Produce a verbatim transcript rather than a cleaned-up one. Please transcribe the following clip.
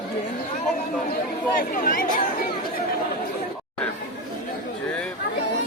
যে।